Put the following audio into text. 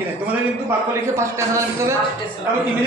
তোমাদের কিন্তু বাক্য লিখে পাঁচটা টেন্স লিখতে হবে এবং।